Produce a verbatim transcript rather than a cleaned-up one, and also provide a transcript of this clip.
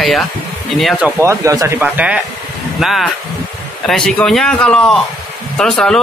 Ya. Ini ya copot, nggak usah dipakai. Nah, resikonya kalau terus lalu.